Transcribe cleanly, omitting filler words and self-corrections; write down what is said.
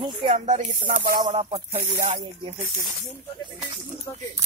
के अंदर इतना बड़ा बड़ा पत्थर गिरा है ये गेहूं के।